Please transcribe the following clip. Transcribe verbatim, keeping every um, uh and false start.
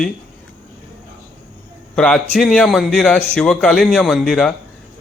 प्राचीन या मंदिरा, शिवकालीन या मंदिरा.